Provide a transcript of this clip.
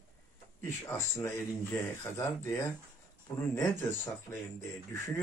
İş aslına erinceye kadar diye bunu nerede saklayayım diye düşünüyor.